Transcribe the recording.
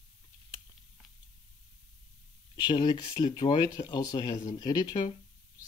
ShellExView also has an editor.